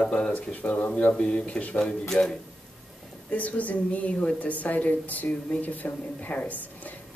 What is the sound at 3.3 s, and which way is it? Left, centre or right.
A woman's voice, left.